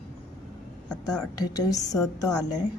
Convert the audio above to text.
आता 48 स त आलं आहे.